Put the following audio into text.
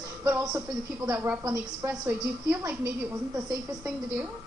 But also for the people that were up on the expressway, do you feel like maybe it wasn't the safest thing to do?